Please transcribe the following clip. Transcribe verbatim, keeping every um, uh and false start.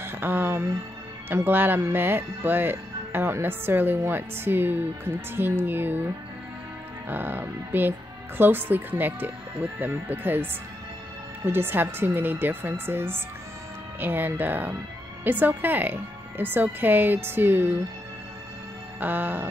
Um, I'm glad I met, but I don't necessarily want to continue, um, being closely connected with them because we just have too many differences. And, um, it's okay. It's okay to, uh,